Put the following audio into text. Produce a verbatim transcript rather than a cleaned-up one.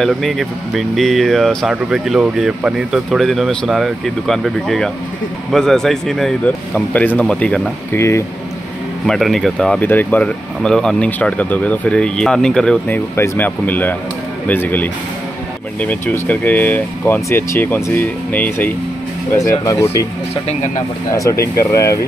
लोग नहीं कि भिंडी साठ रुपए किलो हो गई है, पनीर तो थोड़े दिनों में सुनार की दुकान पे बिकेगा। बस ऐसा ही सीन है इधर। कंपैरिजन तो मत ही करना क्योंकि मैटर नहीं करता। आप इधर एक बार मतलब अर्निंग स्टार्ट कर दोगे तो फिर ये अर्निंग कर रहे हो उतने ही प्राइस में आपको मिल रहा है बेसिकली। मंडी में चूज़ करके कौन सी अच्छी है कौन सी नहीं सही। वैसे अपना गोटी सॉर्टिंग करना पड़ता है, सॉर्टिंग कर रहा है अभी।